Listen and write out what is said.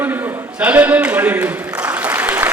ನಿಮ್ಮ ಶಾಲೆಯಲ್ಲೂ ಮಾಡಿದ್ದೀವಿ.